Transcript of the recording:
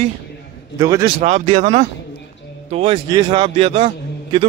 देखो जो श्राप दिया था ना, तो वो ये श्राप दिया था कि तुम।